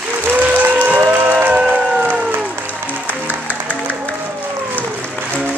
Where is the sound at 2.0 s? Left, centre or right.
Right.